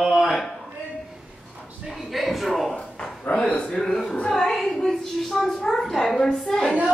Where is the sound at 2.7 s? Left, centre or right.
Left.